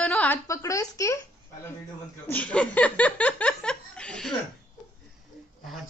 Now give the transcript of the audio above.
दोनों हाथ पकड़ो इसके। पहले वीडियो बंद कर।